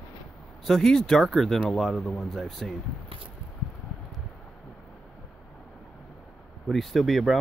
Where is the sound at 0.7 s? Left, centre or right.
Centre.